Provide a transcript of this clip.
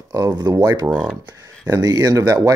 of the wiper arm. And the end of that wiper